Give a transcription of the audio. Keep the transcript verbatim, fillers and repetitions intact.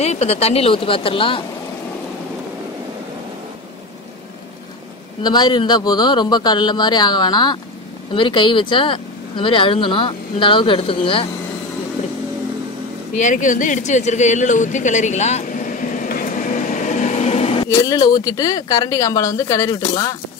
இப்போ இந்த தண்ணியில் ஊற்றி பார்த்துடலாம். இந்த மாதிரி இருந்தால் போதும், ரொம்ப கடலை மாதிரி ஆக வேணாம். இந்த மாதிரி கை வச்சா இந்த மாதிரி அழுந்தணும். இந்த அளவுக்கு எடுத்துக்கோங்க. இப்படி இறக்கி வந்து இடித்து வச்சிருக்க எள்ளுல ஊற்றி கிளறிக்கலாம். எள்ளுல ஊற்றிட்டு கரண்டி காம்பால வந்து கிளறி விட்டுக்கலாம்.